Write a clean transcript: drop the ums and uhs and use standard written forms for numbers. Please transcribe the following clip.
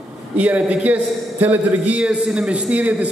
Οι αιρετικές τελετουργίες είναι μυστήρια της.